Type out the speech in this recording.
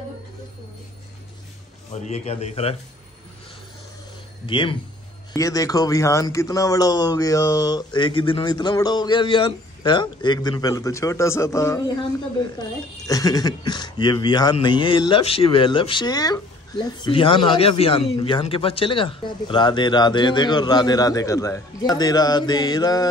और ये क्या देख रहा है? गेम। ये देखो विहान कितना बड़ा हो गया, एक ही दिन में इतना बड़ा हो गया विहान है। एक दिन पहले तो छोटा सा था। विहान का बेटा है। ये विहान नहीं है, ये लव शिव है, लव शिव। विहान आ गया, विहान, विहान के पास चलेगा। राधे राधे, देखो राधे राधे कर रहा है। राधे राधे।